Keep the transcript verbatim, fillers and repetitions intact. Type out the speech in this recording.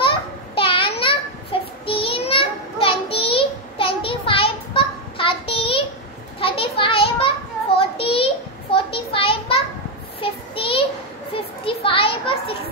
Ten, fifteen, twenty, twenty-five, thirty, thirty-five, forty, forty-five, fifty, fifty-five, sixty.